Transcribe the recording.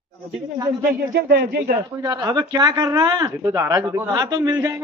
अब क्या कर रहा है? ये तो जा रहा है। हाँ तो मिल जाएगा।